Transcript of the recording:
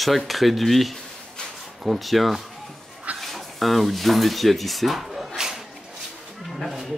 Chaque réduit contient un ou deux métiers à tisser.